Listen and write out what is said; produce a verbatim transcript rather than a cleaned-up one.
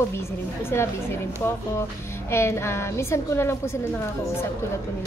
Busy rin po sila, busy rin po ako. And ah, minsan ko na lang po sila nakakausap tulad po nila.